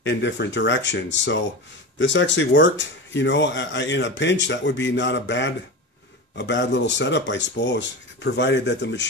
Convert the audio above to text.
in different directions. So this actually worked. You know, in a pinch, that would be not a bad little setup, I suppose, provided that the machine.